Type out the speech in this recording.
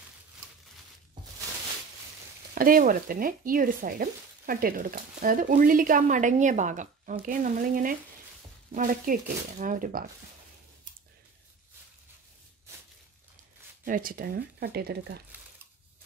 അതേപോലെ തന്നെ ഈ ഒരു സൈഡും കട്ട് ചെയ്ത് കൊടുക്കാം. അതായത് ഉള്ളിലേക്ക് ആ മടങ്ങിയ ഭാഗം, ഓക്കെ, നമ്മളിങ്ങനെ മടക്കി വെക്കില്ലേ ആ ഒരു ഭാഗം വെച്ചിട്ടങ്ങ് കട്ട് ചെയ്തെടുക്കാം.